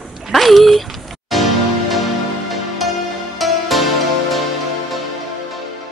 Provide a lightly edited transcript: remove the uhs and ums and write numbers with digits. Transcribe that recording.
Bye!